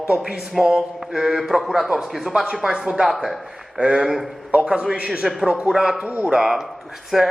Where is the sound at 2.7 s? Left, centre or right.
Right.